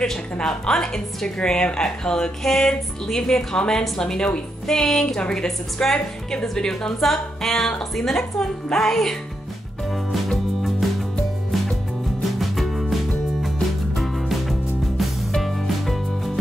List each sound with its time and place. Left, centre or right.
0.0 s a woman's voice: centre
10.3 s music: centre
12.2 s music: centre
13.9 s music: centre